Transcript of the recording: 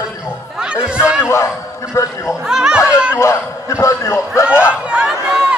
Nni hɔ. Nsuo nni hɔ a, nipa nni hɔ. Kwaeɛ nni hɔ a, nipa nni hɔ. Bɛboa.